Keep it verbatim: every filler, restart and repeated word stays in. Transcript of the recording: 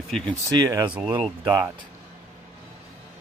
If you can see, it has a little dot.